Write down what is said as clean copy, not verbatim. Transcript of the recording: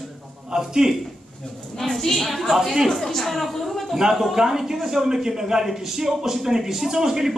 Αυτή. Να το κάνει και δεν θέλουμε και μεγάλη εκκλησία όπως ήταν η εκκλησίτσα μας κλπ.